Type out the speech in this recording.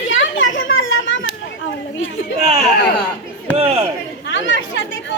আমি আগে মারলাম, আমার লগে। আমার সাথে।